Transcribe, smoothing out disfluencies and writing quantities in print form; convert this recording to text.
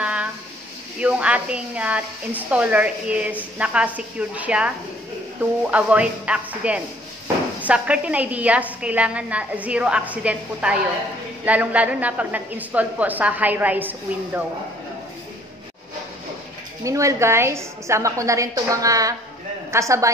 Yung ating installer is naka-secured siya to avoid accident. Sa Curtain Ideas, kailangan na zero accident po tayo. Lalong-lalo na pag nag-install po sa high-rise window. Meanwhile guys, isama ko na rin itong mga kasabay.